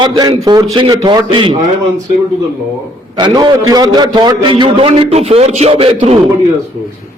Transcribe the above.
Are the enforcing authority. I am answerable to the law. I know you are the authority. You don't need to force your way through. Nobody has forced.